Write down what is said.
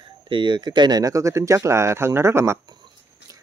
Thì cái cây này nó có cái tính chất là thân nó rất là mập.